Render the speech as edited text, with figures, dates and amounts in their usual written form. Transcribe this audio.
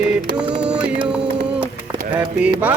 To you, happy.